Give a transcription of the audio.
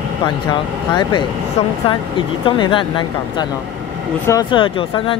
板桥、台北、松山以及终点站南港站哦。52次933。